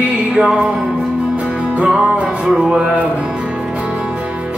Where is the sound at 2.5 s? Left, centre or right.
Centre.